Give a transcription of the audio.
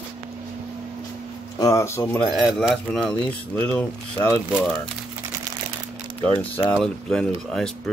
So I'm gonna add, last but not least, little salad bar. Garden salad, blend of iceberg.